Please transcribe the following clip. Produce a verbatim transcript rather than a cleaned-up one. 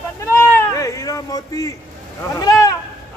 ये हीरा मोती। पंद्रह।